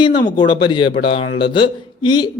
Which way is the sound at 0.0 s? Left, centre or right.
Centre.